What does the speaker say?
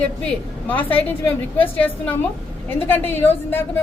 చెప్పి మా సైడ్ నుంచి మేము రిక్వెస్ట్ చేస్తున్నాము. ఎందుకంటే ఈ రోజు ఇందాక మేము